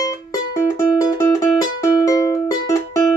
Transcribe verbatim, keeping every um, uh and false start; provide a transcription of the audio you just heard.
(no speech)